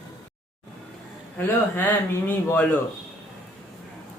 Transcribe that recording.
Hello, হ্যাঁ মিমি বলো।